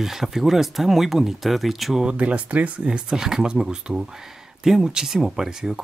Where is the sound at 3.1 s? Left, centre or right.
Centre.